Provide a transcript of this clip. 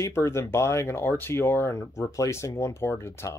Cheaper than buying an RTR and replacing one part at a time.